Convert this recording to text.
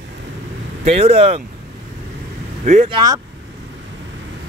Tiểu đường, huyết áp.